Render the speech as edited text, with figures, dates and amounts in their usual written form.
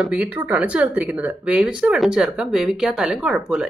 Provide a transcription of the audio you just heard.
ബീട്രൂട്ടാണ് ചേർത്തിരിക്കുന്നത്. വേവിച്ചത് വേണം ചേർക്കാം, വേവിക്കാത്താലും കുഴപ്പമില്ല.